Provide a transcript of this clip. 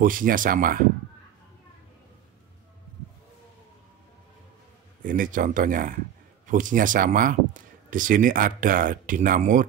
Fungsinya sama. Ini contohnya. Fungsinya sama. Di sini ada dinamo.